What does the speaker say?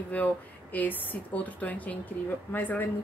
Esse outro tom aqui é incrível, mas ela é muito